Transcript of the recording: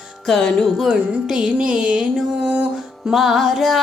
కనుగొంటి నేను. మారా.